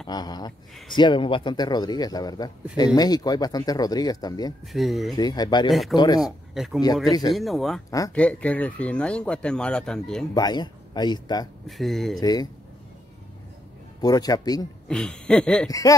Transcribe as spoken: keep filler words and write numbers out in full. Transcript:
Ajá. Sí, vemos bastantes Rodríguez, la verdad. Sí. En México hay bastantes Rodríguez también. Sí. Sí, hay varios actores. es Como, es como Recino, ¿va? ¿Ah? Que, que Recino hay en Guatemala también. Vaya, ahí está. Sí. Sí. Puro chapín.